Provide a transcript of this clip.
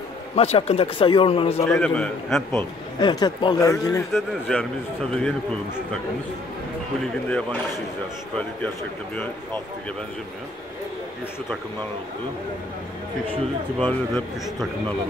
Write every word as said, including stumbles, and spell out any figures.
Maç hakkında kısa yorumlarınızı alabilir miyim? Mi? Handball. Evet, handbolla ilgili. İzlediniz yani, biz tabii yeni kurulmuş bir takımız. Bu ligin de yabancısıyız yani. Süper Lig gerçekten bir alt lige benzemiyor. Güçlü takımlar oldu. Fikstür itibariyle de hep güçlü takımlarla.